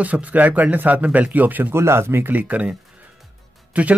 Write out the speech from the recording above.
Subscribe कर लें, साथ में बेल की ऑप्शन को लाजमी क्लिक करें। तो चलें।